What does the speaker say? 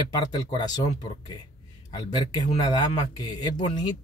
Me parte el corazón porque al ver que es una dama que es bonita.